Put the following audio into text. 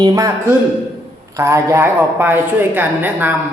มากขึ้น ขยายออกไปช่วยกันแนะนำ